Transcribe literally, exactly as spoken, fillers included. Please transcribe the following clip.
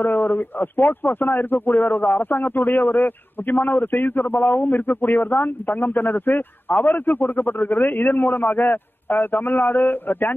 ஒரு ஸ்போர்ட்ஸ் பர்சனா இருக்கக்கூடியவர், ஒரு அரசாங்கத்துடைய ஒரு முக்கியமான ஒரு செய்தி தொடர்பாளராகவும் இருக்கக்கூடியவர் தான் தங்கம் தென்னரசு. அவருக்கு கொடுக்கப்பட்டிருக்கிறது. இதன் மூலமாக தமிழ்நாடு.